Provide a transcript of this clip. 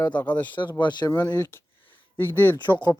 Evet arkadaşlar, bahçemin ilk değil çok.